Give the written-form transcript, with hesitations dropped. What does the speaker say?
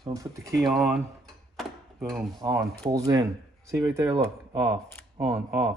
So I'm gonna put the key on, boom, on, pulls in. See right there, look, off, on, off.